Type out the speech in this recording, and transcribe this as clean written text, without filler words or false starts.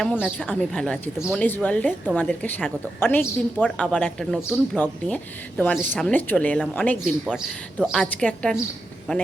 কেমন আছো? আমি ভালো আছি। তো মনীষ ওয়ার্ল্ডে তোমাদেরকে স্বাগত। অনেক দিন পর আবার একটা নতুন ব্লগ নিয়ে তোমাদের সামনে চলে এলাম, অনেক দিন পর। তো আজকে একটা মানে